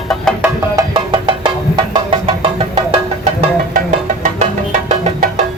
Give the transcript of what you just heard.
ഐക്യദാർഢ്യവും അഭിനന്ദനവും അർപ്പിച്ചുകൊണ്ട് എന്റെ വാക്കുകൾ നിർത്തുന്നു.